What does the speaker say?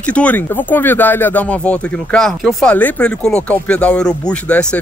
Touring. Eu vou convidar ele a dar uma volta aqui no carro, que eu falei pra ele colocar o pedal Euroboost da